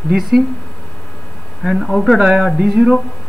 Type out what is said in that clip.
DC and outer dia D0.